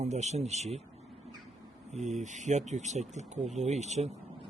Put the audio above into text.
Vatandaşın işi. Fiyat yükseklik olduğu için.